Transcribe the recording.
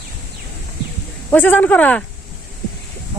ওইসে চান করা।